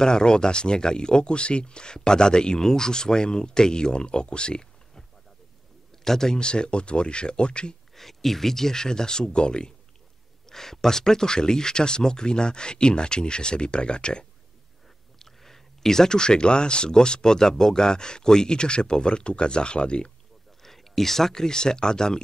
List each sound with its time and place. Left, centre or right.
0.0 s speech: left
6.0 s speech: centre
6.3 s speech: left
7.9 s speech: centre; by 9.8 s left
10.5 s speech: centre; by 14.2 s left
15.1 s speech: centre; by 20.1 s left
20.6 s speech: centre